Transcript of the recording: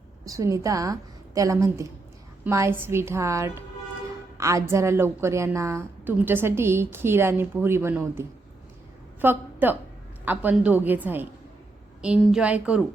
सुनीता त्याला म्हणते, माय sweet heart, आज जरा लवकर या ना, तुमच्यासाठी खीर आणि पुरी बनवते. फक्त आपण दोघेच आहे, एन्जॉय करू.